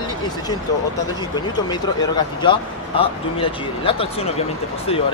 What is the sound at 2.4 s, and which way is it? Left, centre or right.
Speech, centre.